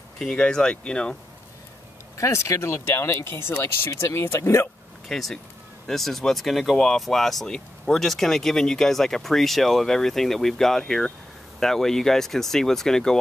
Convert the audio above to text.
Can you guys, like, you know? I'm kind of scared to look down it in case it, like, shoots at me. It's like, no! In case it, this is what's going to go off lastly. We're just kind of giving you guys like a pre-show of everything that we've got here. That way you guys can see what's going to go